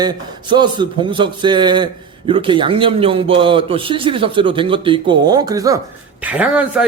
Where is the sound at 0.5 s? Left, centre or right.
Centre.